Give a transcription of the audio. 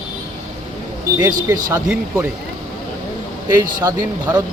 দেশকে স্বাধীন করে এই স্বাধীন ভারত।